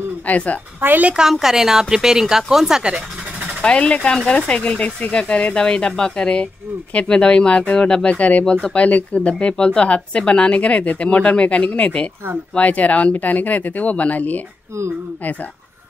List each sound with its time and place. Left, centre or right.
0.3 s speech: left
0.7 s speech: right
1.3 s a woman's voice: centre
3.6 s speech: left